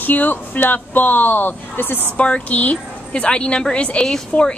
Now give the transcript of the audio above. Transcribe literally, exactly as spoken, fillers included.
Cute fluff ball. This is Sparky. His I D number is A four.